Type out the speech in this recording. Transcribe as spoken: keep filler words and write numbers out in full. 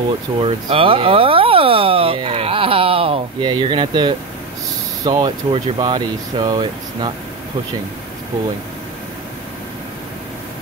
Pull it towards. Oh, yeah. Oh, Yeah. Ow. Yeah, you're gonna have to saw it towards your body so it's not pushing, it's pulling.